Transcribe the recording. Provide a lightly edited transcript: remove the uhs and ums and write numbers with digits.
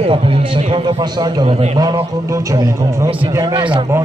Per il secondo passaggio dove Bono conduce nei confronti di Anela. Bono.